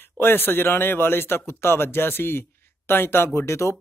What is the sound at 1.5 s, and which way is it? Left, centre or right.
Speech, left.